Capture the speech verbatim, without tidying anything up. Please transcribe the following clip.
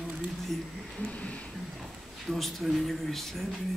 Biti dostojni njegovi sledbenici.